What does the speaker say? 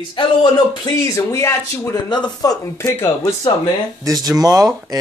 It's LOL No Please, and we at you with another fucking pickup. What's up, man? This Jamal,